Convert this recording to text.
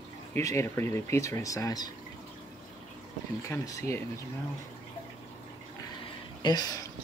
He just ate a pretty big piece for his size. You can kind of see it in his mouth. If